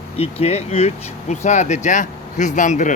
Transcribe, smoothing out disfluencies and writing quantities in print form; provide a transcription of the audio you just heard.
2, 3. Bu sadece hızlandırır.